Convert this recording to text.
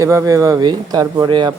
এভাবেই তারপরে।